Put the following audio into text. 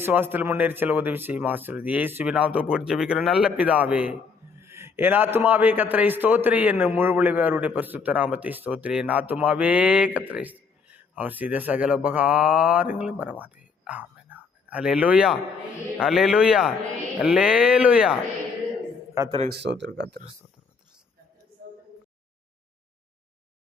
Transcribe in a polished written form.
விசுவாசத்தில் முன்னேறி செல்ல உதவி செய்யும். ஆசீர்வதி. இயேசுவின் நாமத்தை ஒப்புக்கொடுத்து ஜெபிக்கிற நல்ல பிதாவே. என் ஆத்துமாவே கர்த்தரை ஸ்தோத்திரி, என் முழு உள்ளமே அவருடைய பரிசுத்த நாமத்தை ஸ்தோத்திரி. என் ஆத்துமாவே கர்த்தரை, அவர் செய்த சகல உபகாரங்களும் மறவாதே. ஆமென், ஆமென். அல்லேலூயா, அல்லேலூயா, அல்லேலூயா. கர்த்தருக்கு ஸ்தோத்திரம், கர்த்தருக்கு ஸ்தோத்திரம்.